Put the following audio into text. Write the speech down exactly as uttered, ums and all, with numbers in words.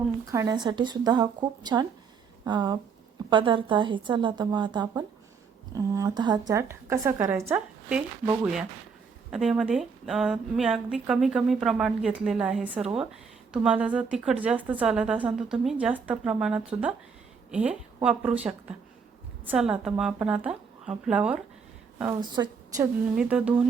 खाण्यासाठी सुद्धा हा खूप छान पदार्थ आहे. चला तर मग आता आपण आता हा चाट कसा करायचा ते बघूया. आता यामध्ये मी अगदी कमी कमी प्रमाण घेतलेलं आहे सर्व. तुम्हाला जर तिखट जास्त चालत असेल तर तुम्ही जास्त प्रमाणातसुद्धा हे वापरू शकता. चला तर मग आपण आता हा फ्लावर स्वच्छ मी तर धुवून.